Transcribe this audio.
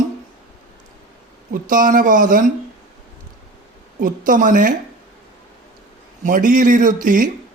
ഉത്താനപാദൻ ഉത്തമനെ മടിയിലിരുത്തി.